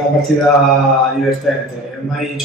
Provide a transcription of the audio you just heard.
Una partita divertente, ormai.